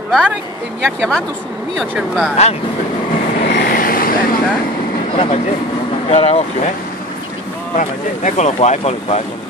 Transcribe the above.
Cellulare e mi ha chiamato sul mio cellulare. Anche. Aspetta. Brava gente. Guarda, occhio, eh. Brava gente. Eccolo qua, eccolo qua, eccolo.